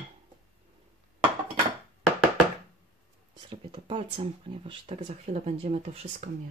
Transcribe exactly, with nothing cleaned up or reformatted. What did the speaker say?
Zrobię to palcem, ponieważ i tak za chwilę będziemy to wszystko mieszać.